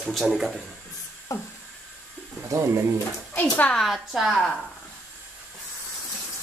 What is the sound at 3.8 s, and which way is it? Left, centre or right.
Speech, centre.